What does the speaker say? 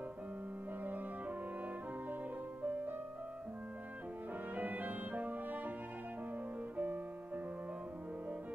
(no speech)